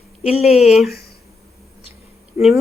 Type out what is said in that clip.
ಇಲ್ಲಿ.